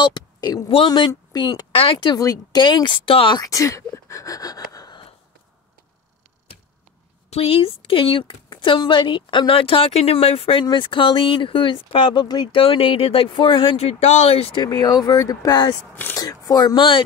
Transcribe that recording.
Help a woman being actively gang stalked. Please, can you, somebody, I'm not talking to my friend Miss Colleen, who's probably donated like $400 to me over the past 4 months.